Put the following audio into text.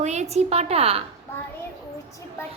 হয়েছি পাটা। বাড়ির উঁচি।